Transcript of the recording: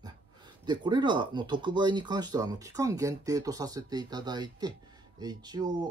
で、これらの特売に関しては、期間限定とさせていただいて、一応、